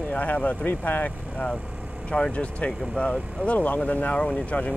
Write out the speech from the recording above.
I have a 3-pack. Charges take about a little longer than an hour when you're charging.